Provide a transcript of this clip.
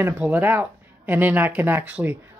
And pull it out, and then I can actually